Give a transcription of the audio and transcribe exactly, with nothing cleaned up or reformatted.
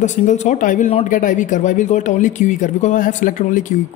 The single shot, I will not get I V curve, I will get only Q E curve because I have selected only Q E.